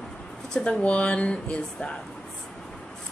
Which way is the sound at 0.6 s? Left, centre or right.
Left.